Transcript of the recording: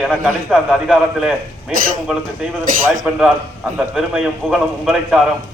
எனக்கு அளித்த அந்த அதிகாரத்திலே மீண்டும் உங்களுக்கு செய்வதற்கு வாய்ப்பென்றால் அந்த பெருமையும் புகழும் உங்களை சாரும்.